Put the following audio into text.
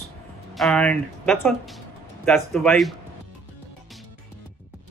And that's all. That's the vibe.